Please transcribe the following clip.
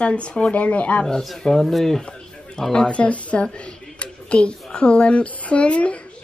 Son's holding it up. That's funny. I like it. So the Clemson.